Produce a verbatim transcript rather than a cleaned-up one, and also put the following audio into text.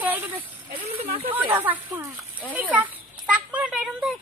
এর মধ্যে মাছ আছে। এই চাকমাটা এরকম।